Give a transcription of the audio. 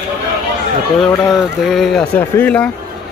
Después de horas de hacer fila,